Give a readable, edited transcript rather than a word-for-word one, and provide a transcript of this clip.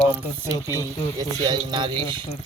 CP ACI Nourish.